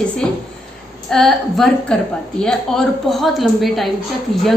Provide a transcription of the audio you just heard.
से वर्क कर पाती है और बहुत लंबे टाइम तक यंग।